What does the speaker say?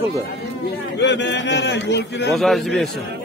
Qildi. Bozoringizni bersin.